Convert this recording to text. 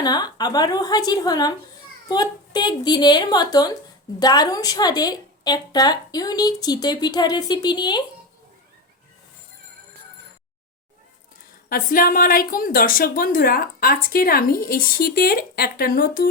আবারও হাজির হলাম প্রত্যেক দিনের মতন দারুণ স্বাদের একটা ইউনিক চিতই পিঠা রেসিপি নিয়ে। আসসালামু আলাইকুম দর্শক বন্ধুরা, আজকের আমি এই শীতের একটা নতুন